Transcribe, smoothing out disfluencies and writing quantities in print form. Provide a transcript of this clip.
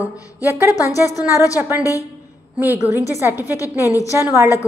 ఎక్కడ పనిచేస్తున్నారో చెప్పండి. మీ గురించి సర్టిఫికెట్ నేను ఇచ్చాను వాళ్లకు.